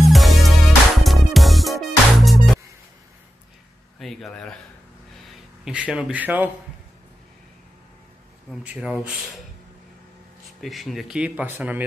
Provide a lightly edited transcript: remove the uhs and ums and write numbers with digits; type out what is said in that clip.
Aí, galera, enchendo o bichão. Vamos tirar os peixinhos daqui, passando a